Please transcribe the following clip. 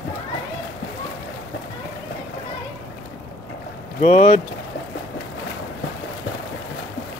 Good.